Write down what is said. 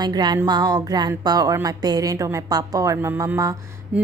My grandma or grandpa or my parent or my papa or my mama.